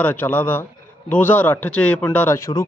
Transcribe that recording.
चला दा। 2008 च एह् भंडारा शुरू।